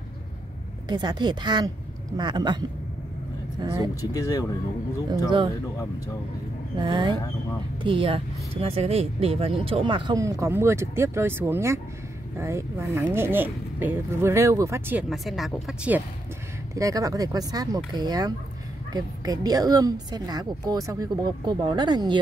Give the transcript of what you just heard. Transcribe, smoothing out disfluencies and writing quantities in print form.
Cái giá thể than mà ẩm ẩm. Đấy, dùng chính cái rêu này nó cũng giúp cho cái độ ẩm cho cái lá, đúng không? Thì chúng ta sẽ có thể để vào những chỗ mà không có mưa trực tiếp rơi xuống nhé. Đấy, và nắng nhẹ nhẹ để vừa rêu vừa phát triển mà sen đá cũng phát triển. Thì đây các bạn có thể quan sát một cái đĩa ươm sen đá của cô sau khi cô bó rất là nhiều.